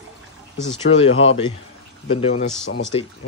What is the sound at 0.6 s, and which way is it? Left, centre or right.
Speech, left.